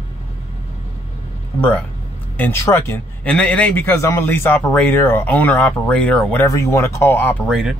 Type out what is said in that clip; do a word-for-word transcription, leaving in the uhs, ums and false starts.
Bruh. In trucking, and it ain't because I'm a lease operator or owner operator or whatever you want to call operator.